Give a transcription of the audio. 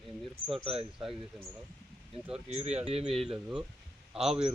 నేను మిరప తోట ఇది సాగు చేశాను మేడం. ఇంతవరకు యూరియా ఏమీ వేయలేదు. ఆవు.